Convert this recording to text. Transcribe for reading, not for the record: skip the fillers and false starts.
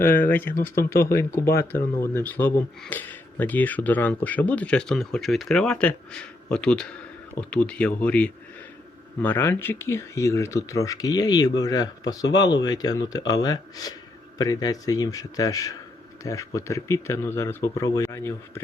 Витягнув з там того інкубатора, ну, одним словом, надію, що до ранку ще буде, чесно не хочу відкривати. Отут є вгорі маранчики, їх вже тут трошки є, їх би вже пасувало витягнути, але прийдеться їм ще теж потерпіти. Ну, зараз попробую ранів.